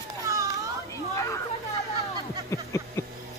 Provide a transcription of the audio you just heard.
No ha dicho nada.